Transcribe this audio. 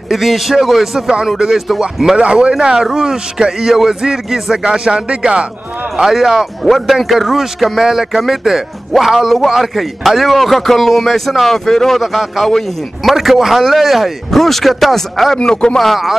Idiin sheegoyo si fiican uu dhegaysta. Madaxweynaha Ruushka iyo wasiirkiisa gaashaandhigga ayaa waddanka Ruushka meele ka mid eh waxaa lagu arkay ayagoo ka kalluumaysanao feerahooda qaaqaawan yihiin. Marka waxaan leeyahay, Ruushka taas ceebna kuma aha.